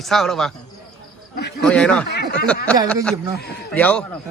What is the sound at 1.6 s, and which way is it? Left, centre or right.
Speech, centre.